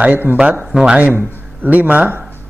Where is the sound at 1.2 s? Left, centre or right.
Right.